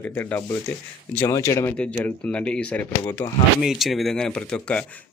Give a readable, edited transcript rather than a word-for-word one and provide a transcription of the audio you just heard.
అయితే డబ్బులు అయితే జమ చేయడం అయితే జరుగుతుందండి. ఈసారి ప్రభుత్వం హామీ ఇచ్చిన విధంగానే ప్రతి ఒక్క